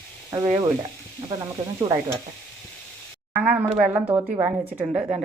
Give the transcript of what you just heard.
അത് വേവില്ല. അപ്പോൾ നമുക്കൊന്ന് ചൂടായിട്ട് വരട്ടെ. അങ്ങനെ നമ്മൾ വെള്ളം തോത്തി വാങ്ങി വെച്ചിട്ടുണ്ട്. ഇതുണ്ട്.